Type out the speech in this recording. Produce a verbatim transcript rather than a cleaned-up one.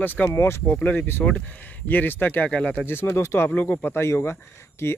Plus का most popular episode ये रिश्ता क्या कहलाता है, जिसमें दोस्तों आप लोगों को पता ही होगा कि।